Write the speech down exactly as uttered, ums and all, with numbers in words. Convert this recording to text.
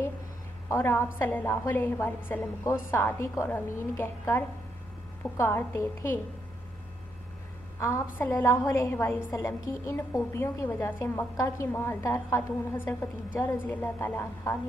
और आप सल्लल्लाहु अलैहि वसल्लम को सादिक और अमीन कहकर पुकारते थे। आप सल्लल्लाहु अलैहि वसल्लम की इन खूबियों की वजह से मक्का की मालदार ख़ातून हज़रत ख़दीजा रज़ी अल्लाह ताला अन्हा ने।